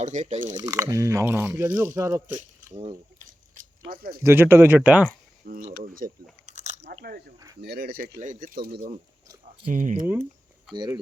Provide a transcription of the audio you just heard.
Time అది కూడా. అవునవును. ఇవన్నీ ఒకసారి వస్తాయి. ఇదో చెట్టు, అదో చెట్టా? రెండు చెట్లు. నేరేడు చెట్లు అయితే 9 ఉన్నాయి. నేరేడు.